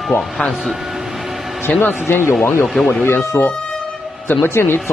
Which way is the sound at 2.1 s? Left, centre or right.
Left.